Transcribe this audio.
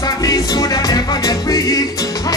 And peace could I never get weak.